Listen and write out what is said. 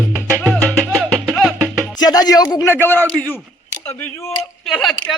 શેતાજી, એવું કોકને ગવરાવ બીજું. બીજું પેલા.